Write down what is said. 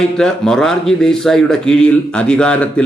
മൊറാർജി ദേശായിയുടെ കീഴിൽ അധികാരത്തിൽ.